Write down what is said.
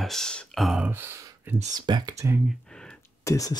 Of inspecting,